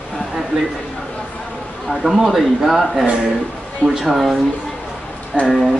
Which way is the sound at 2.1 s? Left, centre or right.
Centre.